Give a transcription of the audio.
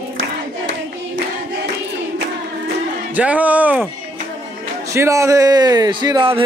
जय हो श्री राधे, श्री राधे।